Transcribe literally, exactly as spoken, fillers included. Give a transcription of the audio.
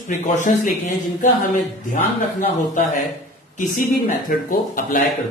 Precautions लिखे हैं जिनका हमें ध्यान रखना होता है किसी भी मेथड को अप्लाई करते।